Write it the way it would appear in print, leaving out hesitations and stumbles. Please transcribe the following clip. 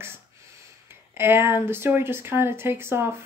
And the story just kind of takes off.